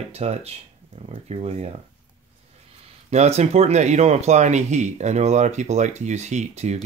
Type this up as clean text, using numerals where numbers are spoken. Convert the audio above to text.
Touch and work your way out. Now it's important that you don't apply any heat. I know a lot of people like to use heat to